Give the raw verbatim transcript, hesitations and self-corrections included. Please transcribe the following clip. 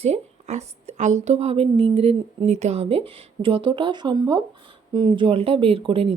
আস আলতোভাবে নিংড়ে নিতে হবে, যতটা সম্ভব জলটা বের করে নিতে।